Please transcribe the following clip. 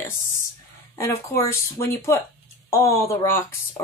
And of course, when you put all the rocks